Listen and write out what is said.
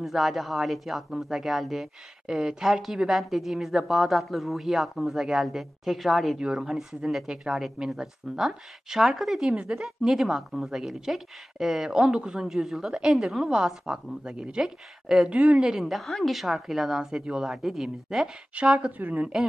Zade Haleti aklımıza geldi. Terkibi bent dediğimizde Bağdatlı Ruhi aklımıza geldi. Tekrar ediyorum hani sizin de tekrar etmeniz açısından. Şarkı dediğimizde de Nedim aklımıza gelecek. 19. yüzyılda da Enderunlu Vasıf aklımıza gelecek. Düğünlerinde hangi şarkıyla dans ediyorlar dediğimizde şarkı türünün en